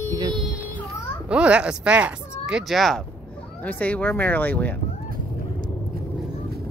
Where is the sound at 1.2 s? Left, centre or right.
Centre.